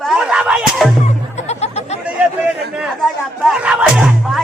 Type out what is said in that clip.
உன்னுடைய பெயர் என்ன? அதான்.